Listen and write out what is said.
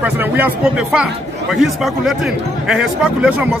President Weah spoke the fact, but he's speculating, and his speculation must.